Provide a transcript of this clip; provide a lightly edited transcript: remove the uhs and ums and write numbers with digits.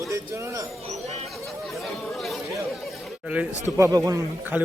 ताहले स्तूपा बघून खाली.